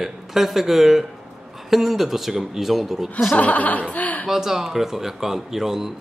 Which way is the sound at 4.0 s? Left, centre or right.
Left.